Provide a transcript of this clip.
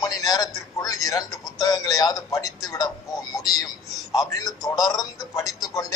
மணி நேரத்திற்குள் 2 புத்தகங்களையாவது படித்து விட முடியும் அப்படின்னு தொடர்ந்து படித்து கொண்டே.